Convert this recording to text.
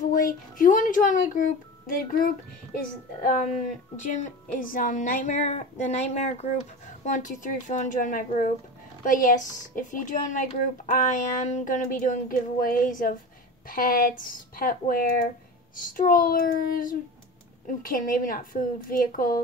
If you want to join my group, the group is Jim is Nightmare, the Nightmare group 123. If you want to join my group. But yes, if you join my group, I am going to be doing giveaways of pets, petware, strollers, okay, maybe not food, vehicles.